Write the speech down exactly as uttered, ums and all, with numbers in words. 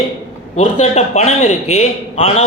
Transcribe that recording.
ஒருத்தர்கிட்ட பணம் இருக்கு, ஆனால்.